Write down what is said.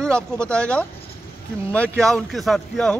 आपको बताएगा कि मैं क्या उनके साथ किया हूँ।